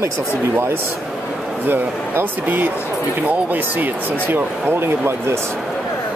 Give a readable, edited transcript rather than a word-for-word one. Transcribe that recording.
Of the device, the LCD, you can always see it since you're holding it like this.